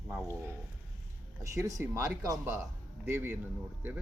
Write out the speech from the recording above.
ನಾವು ಶಿರಸಿ ಮಾರಿಕಾಂಬ ದೇವಿಯನ್ನು ನೋಡ್ತೇವೆ.